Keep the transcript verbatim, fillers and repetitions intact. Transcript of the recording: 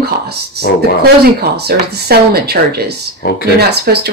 Costs. The Oh, wow. closing costs or the settlement charges. Okay. You're not supposed to.